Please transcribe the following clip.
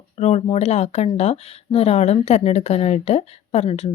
Role model ആക്കണ്ട എന്നൊരാളും തിരഞ്ഞെടുക്കാനായിട്ട് പറഞ്ഞിട്ടുണ്ട്.